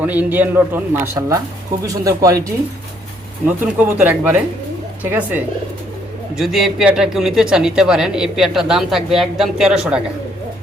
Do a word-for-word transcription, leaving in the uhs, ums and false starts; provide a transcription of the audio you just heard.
Indian lotion, মাশাল্লাহ খুবই সুন্দর কোয়ালিটি, নতুন কবুতর একবারে, ঠিক আছে। যদি এই পেয়ারটা কেউ নিতে চান নিতে পারেন। এই পেয়ারটার দাম থাকবে একদম তেরোশো টাকা।